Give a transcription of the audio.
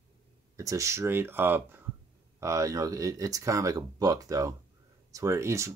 It's a straight up, you know, it's kind of like a book though. It's where each